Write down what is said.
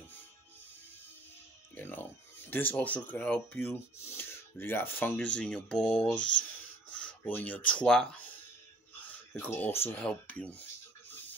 You know, this also could help you if you got fungus in your balls or in your twat. It could also help you.